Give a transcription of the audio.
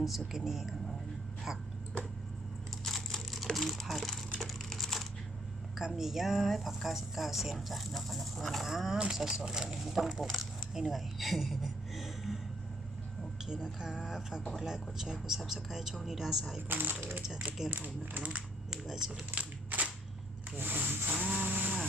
ซูกินี่อ่อนๆผัก กินผัก คำใหญ่ๆผัก 99 เซนจ้ะเนาะค่ะเนาะงามๆสดๆเลยไม่ต้องปลูกให้เหนื่อย โอเคนะคะ ฝากกดไลค์กดแชร์กด Subscribe ช่องนิดาสายบุญเด้อจ้ะจะแกงอ่อมนะคะเนาะมีไว้สุดทุกคน แกงอ่อมจ้า